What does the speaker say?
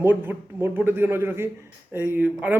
মোট ভোটের দিকে নজর রাখি। এই।